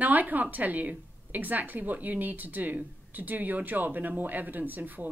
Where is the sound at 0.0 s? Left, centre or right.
Right.